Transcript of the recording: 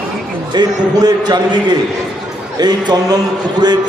এই পুকুরের চারিদিকে, এই চন্দন পুকুরের।